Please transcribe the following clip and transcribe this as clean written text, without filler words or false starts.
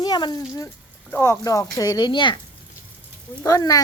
เนี่ยมันออกดอกเฉยเลยเนี่ย ต้นนาง